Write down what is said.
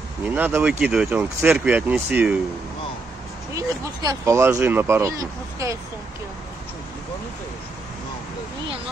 Не надо выкидывать, он к церкви отнеси. Или пускай, положи на порог. Или пускай сумки. Что, ебанутая, что ли? Не, ну.